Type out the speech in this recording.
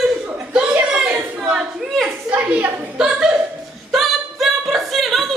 Що? До неї, значить. Нет, Калегу. Та ти ж, та я просив, а ну.